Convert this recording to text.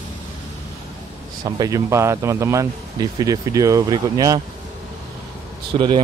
Sampai jumpa teman-teman di video-video berikutnya. Sudah ada yang